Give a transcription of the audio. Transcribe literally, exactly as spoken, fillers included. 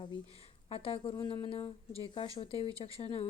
आता करू नमन जे का श्रोते विचक्षण.